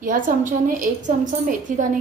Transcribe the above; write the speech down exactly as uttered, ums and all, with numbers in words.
या चमच्याने एक चमचा मेथीदाणे.